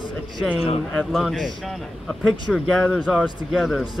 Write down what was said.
A chain at lunch, a picture gathers ours together.